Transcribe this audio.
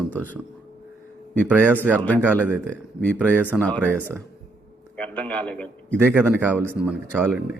సంతోషం. మీ ప్రయాస వ్యర్థం కాలేదైతే. మీ ప్రయాస నా ప్రయాస అర్థం కాలేదండి. ఇదే కదండి కావాల్సింది మనకి, చాలండి.